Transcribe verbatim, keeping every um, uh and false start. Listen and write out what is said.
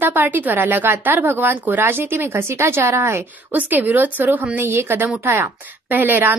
Party द्वारा लगातार भगवान को राजनीति में घसीटा जा रहा है, उसके विरोध स्वरूप हमने ये कदम उठाया। पहले राम।